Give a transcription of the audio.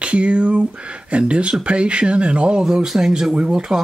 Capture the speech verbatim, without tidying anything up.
Q and dissipation and all of those things that we will talk